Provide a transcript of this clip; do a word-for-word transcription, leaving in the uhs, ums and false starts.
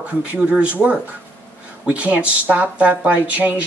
Computers work. We can't stop that by changing.